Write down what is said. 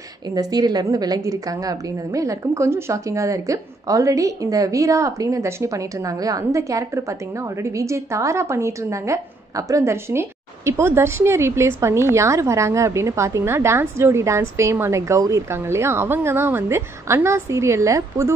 இந்த சீரியல்லேருந்து விலகி இருக்காங்க அப்படின்னதுமே எல்லாருக்கும் கொஞ்சம் ஷாக்கிங்காக தான் இருக்குது. ஆல்ரெடி இந்த வீரா அப்படின்னு தர்ஷினி பண்ணிட்டு இருந்தாங்களே, அந்த கேரக்டர் பார்த்தீங்கன்னா ஆல்ரெடி விஜய் தாரா பண்ணிட்டு இருந்தாங்க. அப்புறம் தர்ஷினி. இப்போது தர்ஷினியை ரீப்ளேஸ் பண்ணி யார் வராங்க அப்படின்னு பார்த்தீங்கன்னா டான்ஸ் ஜோடி டான்ஸ் ஃபேமான கௌரி இருக்காங்க இல்லையா, அவங்க தான் வந்து அண்ணா சீரியலில் புது